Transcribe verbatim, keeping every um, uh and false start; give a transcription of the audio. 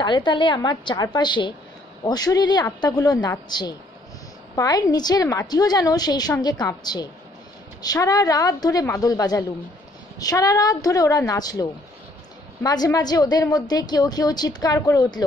তালে তালে আমার চারপাশে অশরীরী আত্মাগুলো নাচছে, পায়ের নিচের মাটিও যেন সেই সঙ্গে কাঁপছে। সারা রাত ধরে মাদল বাজালুম, সারা রাত ধরে ওরা নাচলো। মাঝে মাঝে ওদের মধ্যে কেউ কেউ চিৎকার করে উঠল।